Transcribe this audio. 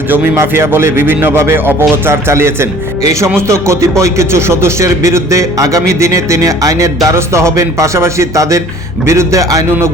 জমি মাফিয়া বলে বিভিন্নভাবে অপপ্রচার চালিয়েছেন। এই সমস্ত কতিপয় কিছু সদস্যের বিরুদ্ধে আগামী দিনে তিনি আইনের দ্বারস্থ হবেন, পাশাপাশি তাদের বিরুদ্ধে আইনানুগ।